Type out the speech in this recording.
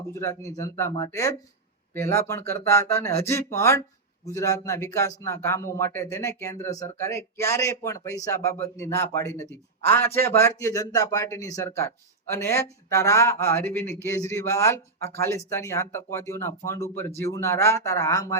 ગુજરાતની જનતા માટે પહેલા પણ કરતા હતા અને હજી પણ ગુજરાતના વિકાસના કામો માટે તેને કેન્દ્ર સરકારે ક્યારેય પણ પૈસા બાબતની ના પાડી નથી. આ છે ભારતીય જનતા પાર્ટીની સરકાર. અને તારા આ અરવિંદ કેજરીવાલ, આ ખાલિસ્તાની આતંકવાદીઓના ફંડ ઉપર જીવનારા તારા આમ